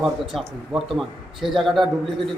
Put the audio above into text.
করছে এখন বর্তমান, সেই জায়গাটা ডুপ্লিকেট।